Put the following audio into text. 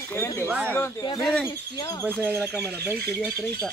Qué bendición, Dios. Miren, voy a enseñar la cámara, 20, 10, 30.